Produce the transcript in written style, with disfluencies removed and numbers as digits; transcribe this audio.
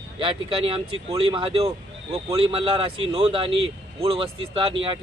या ठिकाणी आमची कोळी महादेव व कोळी मल्हार अशी नोंद आणि मूळ वसतिस्थान या.